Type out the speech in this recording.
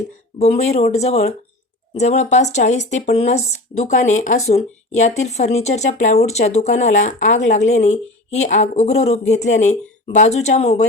बोंबळी रोडजवळ जवळपास 40 ते 50 दुकाने असून यातील फर्निचरच्या प्लायवूडच्या दुकानाला आग लागल्याने ही आग उग्र रूप घेतल्याने बाजूच्या मोबाईल.